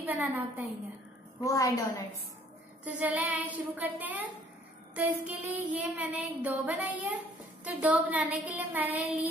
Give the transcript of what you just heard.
बनाना बताएंगे, वो है डोनट्स। तो चलें आए शुरू करते हैं। तो इसके लिए ये मैंने एक डो बनाई है। तो डो बनाने के लिए मैंने ली।